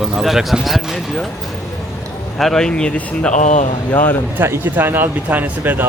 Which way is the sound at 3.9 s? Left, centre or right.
Left.